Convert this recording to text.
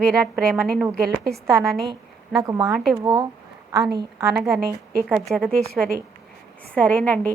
విరాట్ ప్రేమని నువ్వు గెలిపిస్తానని నాకు మాట ఇవ్వు అని అనగానే ఇక జగదీశ్వరి సరేనండి.